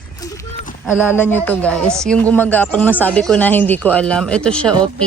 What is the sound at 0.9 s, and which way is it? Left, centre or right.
Speech, centre.